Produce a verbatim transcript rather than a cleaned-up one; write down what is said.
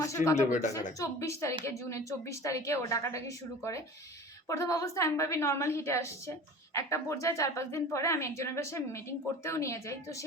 মাসের কথা বলতেছে, চব্বিশ তারিখে, জুনের চব্বিশ তারিখে ও ডাকাডাকি শুরু করে। প্রথম অবস্থায় আমি ভাবি নর্মাল হিটে আসছে। একটা পর্যায়ে চার পাঁচ দিন পরে আমি একজনের বাসায় মিটিং করতেও নিয়ে যাই, তো সে।